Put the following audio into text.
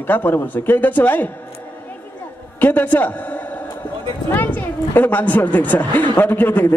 कहाँ पर भन्छ? के देख्छ भाइ? के देख्छ? ए मान्छेहरू देख्छ, अरू केही देख्दैन।